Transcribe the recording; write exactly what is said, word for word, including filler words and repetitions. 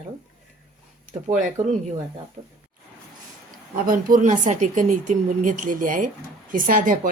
तर पोळ्या करून घेऊ आता आपण. आपण पुरणासाठी कणिक तिंबून घेतलेली आहे. ही साध्या पोळ्या.